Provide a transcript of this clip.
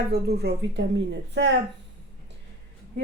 Bardzo dużo witaminy C.